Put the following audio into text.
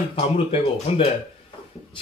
다 물어대고. 근데.